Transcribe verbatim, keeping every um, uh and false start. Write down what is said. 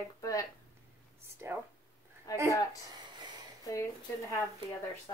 But still, I got, they didn't have the other side.